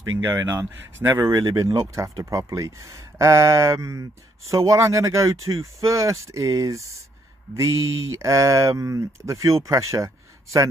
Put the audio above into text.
Been going on. It's never really been looked after properly. So what I'm going to go to first is the fuel pressure sensor.